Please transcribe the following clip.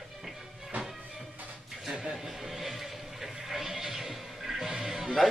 大